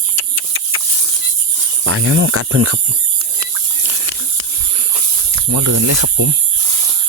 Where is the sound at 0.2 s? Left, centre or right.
Right.